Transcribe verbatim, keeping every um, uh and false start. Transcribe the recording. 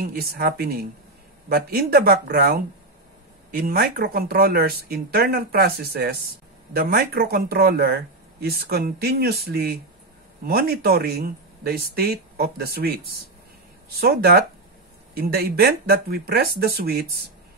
Is happening. But in the background, in microcontroller's internal processes, the microcontroller is continuously monitoring the state of the switch, so that in the event that we press the switch,